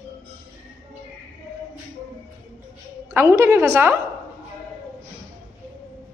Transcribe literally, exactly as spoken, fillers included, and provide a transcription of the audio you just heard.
अंगूठे में फंसाओ।